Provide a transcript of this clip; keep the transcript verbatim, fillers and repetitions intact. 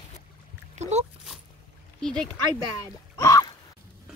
He's like, I'm bad. Ah!